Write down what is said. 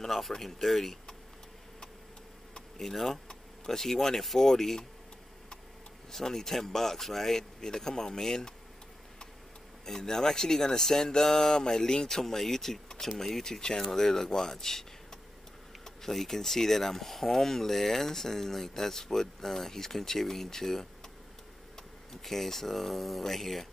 Gonna offer him 30. You know, because he wanted 40. It's only $10, right? Be like, come on, man. And I'm actually gonna send my link to my YouTube channel there. Like, watch. So you can see that I'm homeless, and like that's what he's contributing to. Okay, so right here.